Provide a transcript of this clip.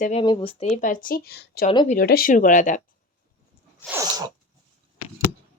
যাবে, আমি বুঝতেই পারছি। চলো ভিডিওটা শুরু করা যাক।